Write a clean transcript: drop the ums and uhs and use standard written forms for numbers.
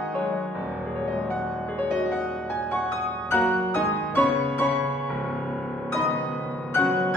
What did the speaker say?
(no speech)